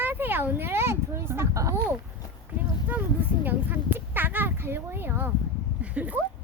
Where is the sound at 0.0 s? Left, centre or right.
Right.